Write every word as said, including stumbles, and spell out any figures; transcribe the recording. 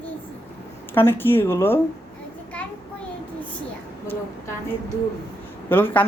কানে কি এগুলো? কান করে দিছি। বলো কানের দুল। এগুলো কি কানে?